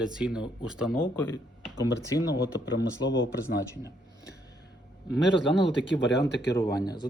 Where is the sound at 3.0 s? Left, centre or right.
Left.